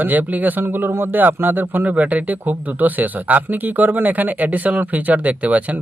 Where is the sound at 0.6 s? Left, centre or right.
Right.